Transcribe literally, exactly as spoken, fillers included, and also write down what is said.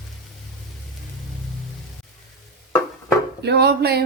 Law flame.